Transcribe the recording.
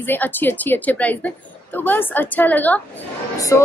अच्छी अच्छी अच्छे प्राइस में, तो बस अच्छा लगा। सो।